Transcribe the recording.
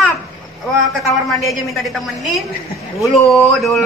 Wah, ke kamar mandi aja minta ditemenin. Dulu.